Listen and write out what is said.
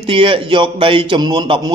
ទារយកដីចំនួន